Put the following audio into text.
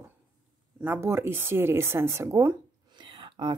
Набор из серии Essence Go.